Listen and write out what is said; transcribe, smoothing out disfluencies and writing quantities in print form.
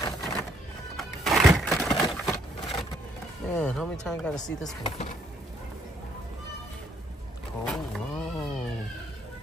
Man, how many times I gotta see this one? Oh, wow.